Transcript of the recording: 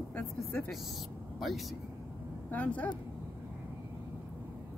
That's specific. Spicy. Thumbs up.